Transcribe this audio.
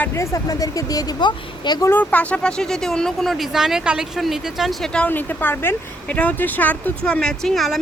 Address আপনাদেরকে দিয়ে দিব। এগুলোর পাশাপাশি যদি অন্য কোনো ডিজাইনের কালেকশন নিতে চান সেটাও নিতে পারবেন। এটা হচ্ছে সার্থ ছোঁয়া ম্যাচিং।